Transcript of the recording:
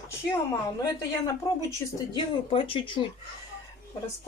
Чио Мао. Но это я на пробу чисто делаю по чуть-чуть.